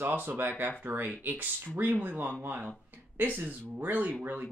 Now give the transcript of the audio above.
Also back after a extremely long while. This is really, really